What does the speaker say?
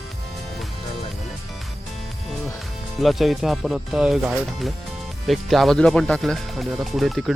फुलाच्या इथे आपण आता गाळे टाकलं, एक त्या बाजूला पण टाकलं आणि आता पुढे तिकडे.